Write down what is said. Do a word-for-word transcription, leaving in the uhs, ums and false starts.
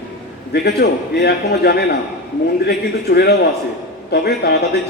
দেখেছো, এ এখনো জানে না মন্দিরে কিন্তু চোরেরাও আসে, তবে তারা তাদের।